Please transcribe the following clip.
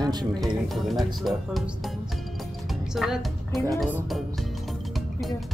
Attention, Kaden, for the next step. Hose things. So that Grab a little hose. Here you go.